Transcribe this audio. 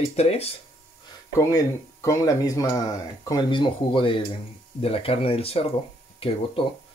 Tres con el mismo jugo de la carne del cerdo que botó.